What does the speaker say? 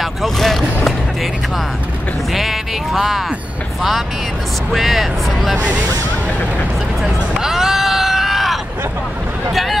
Cokehead, Danny Klein. Danny Klein. Find me in the square, celebrity. Let me tell you something. Ah! Get